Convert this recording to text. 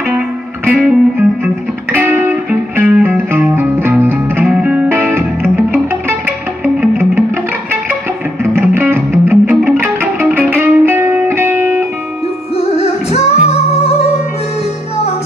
You could have told me.